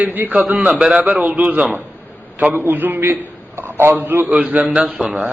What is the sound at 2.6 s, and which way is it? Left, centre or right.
Speech, right.